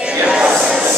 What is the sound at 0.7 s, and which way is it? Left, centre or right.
Music, centre.